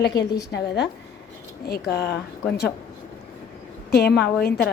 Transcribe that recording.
వెళ్ళి తీసిన కదా, ఇక కొంచెం తేమ పోయిన తర్వాత.